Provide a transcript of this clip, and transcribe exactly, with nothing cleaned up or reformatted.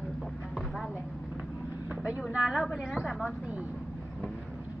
อยู่บ้านเลย ไปอยู่นานแล้วไปเรียนตั้งแต่ม สี่ อืม